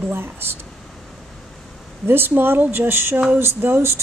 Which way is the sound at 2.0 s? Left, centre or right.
Right.